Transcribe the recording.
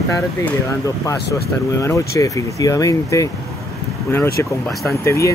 Tarde y le dando paso a esta nueva noche, definitivamente. Una noche con bastante viento.